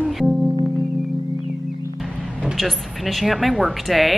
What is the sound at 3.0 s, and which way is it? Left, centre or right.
A woman's voice, centre.